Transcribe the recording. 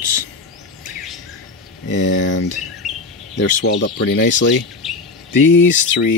And they're swelled up pretty nicely. These three